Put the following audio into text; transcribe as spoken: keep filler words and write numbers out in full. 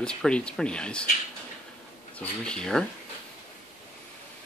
It's pretty, it's pretty nice. It's over here.